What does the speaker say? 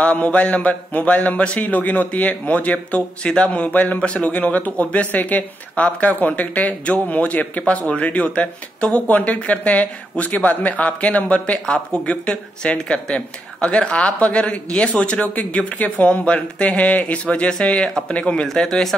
Mobile number से ही login होती है मौज ऐप, तो सीधा मोबाइल नंबर से लॉगिन होगा तो ऑब्वियस है कि आपका कॉन्टेक्ट है जो मौज ऐप के पास ऑलरेडी होता है, तो वो कॉन्टेक्ट करते हैं, उसके बाद में आपके नंबर पे आपको गिफ्ट सेंड करते हैं। अगर आप ये सोच रहे हो कि गिफ्ट के फॉर्म भरते हैं इस वजह से अपने को मिलता है, तो ऐसा